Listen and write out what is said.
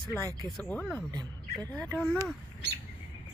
Like it's one of them, but I don't know.